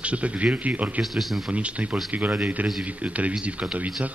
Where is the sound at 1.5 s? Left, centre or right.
Right.